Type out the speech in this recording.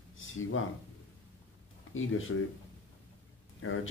希望，一个是。